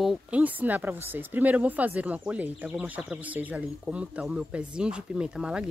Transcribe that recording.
Vou ensinar pra vocês. Primeiro eu vou fazer uma colheita, vou mostrar pra vocês ali como tá o meu pezinho de pimenta malagueta.